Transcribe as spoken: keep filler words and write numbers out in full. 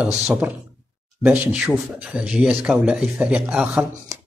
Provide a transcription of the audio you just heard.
الصبر باش نشوف JSK ولا أي فريق آخر.